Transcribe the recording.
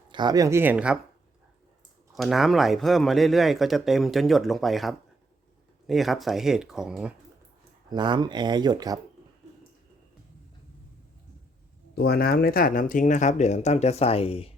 ครับอย่างที่เห็นครับ พอน้ำไหลเพิ่มมาเรื่อยๆ ก็จะเต็มจนหยดลงไปครับ นี่ครับสาเหตุของน้ำแอร์หยดครับ ตัวน้ำในถาดน้ำทิ้งนะครับ เดี๋ยวตั้มจะใส่